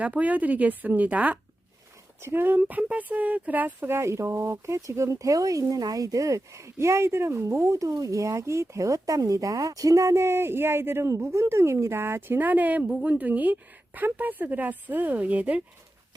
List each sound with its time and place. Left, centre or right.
0.0 s speech: right